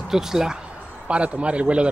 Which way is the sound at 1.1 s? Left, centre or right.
Right.